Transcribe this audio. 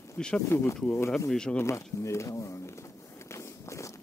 Die Schatzsuche-Tour, oder hatten wir die schon gemacht? Nee, haben wir noch nicht.